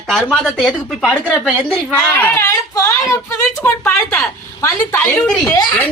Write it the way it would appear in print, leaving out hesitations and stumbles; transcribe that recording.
கருமாதத்தை எதுக்கு போய் படுக்கிறப்ப எந்திரிப்பா. போய் விரிச்சு போட்டு படுத்த வந்து தள்ளி விட்டு.